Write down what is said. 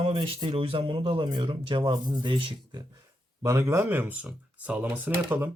Ama 5 değil. O yüzden bunu da alamıyorum. Cevabım D şıkkı. Bana güvenmiyor musun? Sağlamasını yapalım.